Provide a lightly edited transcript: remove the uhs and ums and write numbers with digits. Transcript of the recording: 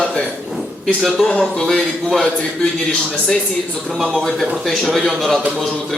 Після того, коли відбуваються відповідні рішення сесії, зокрема мова йде про те, що районна рада може утримати.